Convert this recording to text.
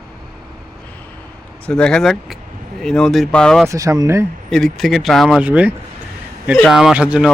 তো দেখা যাক, এই নদীর পাড়ও আছে সামনে, এদিক থেকে ট্রাম আসবে। এই ট্রাম আসার জন্য।